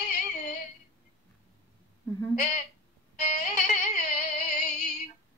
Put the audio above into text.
Hı hı. Ey.